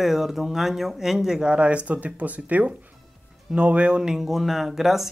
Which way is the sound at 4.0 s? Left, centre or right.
Centre.